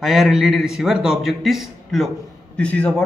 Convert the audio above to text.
IR LED receiver, the object is low. This is about.